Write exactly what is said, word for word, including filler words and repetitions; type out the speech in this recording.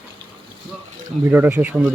ভিডিওটা শেষ পর্যন্ত।